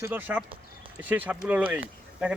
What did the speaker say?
বিষধর সাপ, সেই সাপগুলো হলো এই। দেখেন।